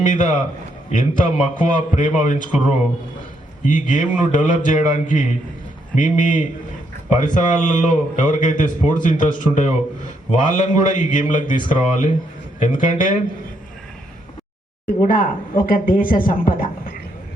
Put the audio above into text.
మీద ఎంత మక్కువ ప్రేమ పెంచుకుర్రో, ఈ గేమ్ను డెవలప్ చేయడానికి మీ మీ పరిసరాలలో ఎవరికైతే స్పోర్ట్స్ ఇంట్రెస్ట్ ఉంటాయో వాళ్ళని కూడా ఈ గేమ్లకు తీసుకురావాలి. ఎందుకంటే కూడా ఒక దేశ సంపద.